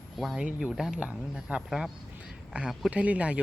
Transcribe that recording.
ไว้อยู่ด้านหลังนะคะพระ พุทธลีลาโย